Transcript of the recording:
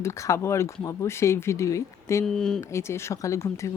খাবো আর ঘুমাবো সেই ভিডিওই। দেন এই যে সকালে ঘুম থেকে।